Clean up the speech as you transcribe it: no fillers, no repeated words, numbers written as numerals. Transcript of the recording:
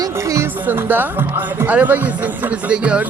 Kıyısında araba gezintimizde gördük.